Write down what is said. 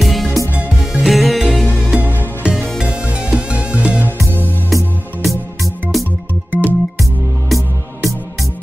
Hey.